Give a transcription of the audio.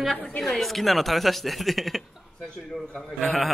好きなの食べさせて。最初いろいろ考えて。